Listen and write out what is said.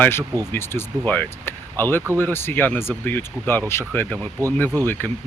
Майже повністю збивають. Але коли росіяни завдають удару шахедами по невеликим